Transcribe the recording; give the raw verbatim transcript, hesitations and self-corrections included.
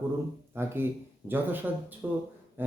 করুন, তাকে যথাসাধ্য।